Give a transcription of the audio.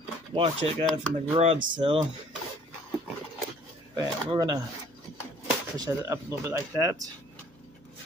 Watch it, got it from the garage sale. But we're gonna push that up a little bit like that.